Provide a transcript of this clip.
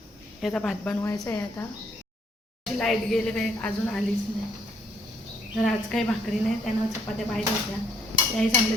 याचा भात बनवायचा आहे आता. लाईट गेले काही अजून आलीच नाही. तर आज काही भाकरी नाही, त्यांना चपात्या पाहिजे होत्या, त्याही सांगले.